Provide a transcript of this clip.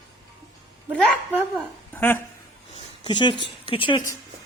Bırak baba. Heh. Küçült, küçült.